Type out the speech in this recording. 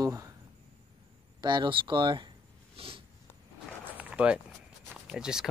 Battle scar, but it just